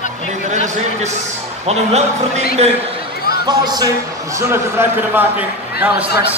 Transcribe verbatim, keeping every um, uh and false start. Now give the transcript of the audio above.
En de renners eventjes van een welverdiende pauze zullen gebruik kunnen maken. Gaan we straks.